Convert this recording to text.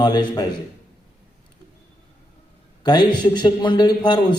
Knowledge पाहिजे. काही शिक्षक मंडळी फार.